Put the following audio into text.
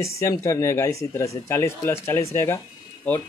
Same turn रहेगा इसी तरह से 40 प्लस 40 रहेगा और।